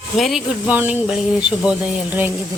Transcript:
Very good morning, ಬೆಳಗಿನ ಶುಭೋದಯ. ಎಲ್ಲರೂ ಹೆಂಗಿದ್ದೀರಿ?